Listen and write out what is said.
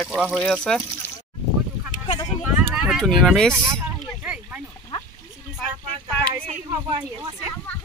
কৰা হৈ আছে। এইটো নিৰামিষ।